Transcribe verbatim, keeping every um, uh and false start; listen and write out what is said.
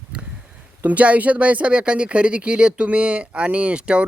तुमच्या आयुष्यात भाईसाहेब एखादी खरेदी केली आहे तुम्ही आणि इंस्टावर.